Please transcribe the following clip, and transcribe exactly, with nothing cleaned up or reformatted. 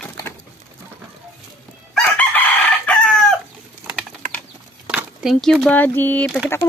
Thank you, buddy. Pakita ko.